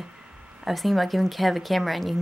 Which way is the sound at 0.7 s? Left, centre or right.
Centre.